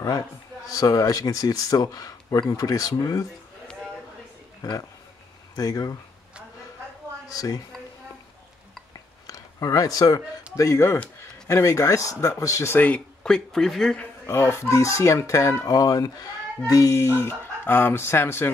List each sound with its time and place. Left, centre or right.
0.7 s speech: left
4.6 s speech: left
7.2 s speech: left
9.3 s speech: left
12.6 s speech: left
14.2 s speech: left